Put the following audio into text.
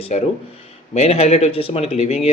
చేశారు. Main highlight వచ్చేసి మనకి లివింగ్.